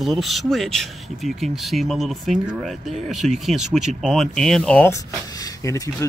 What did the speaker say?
A little switch, if you can see my little finger right there, so you can't switch it on and off. And if you